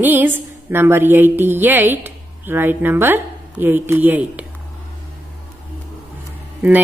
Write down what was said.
Is number 88. Write number 88.